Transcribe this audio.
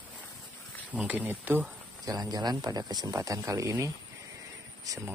Mungkin itu jalan-jalan pada kesempatan kali ini. Semoga.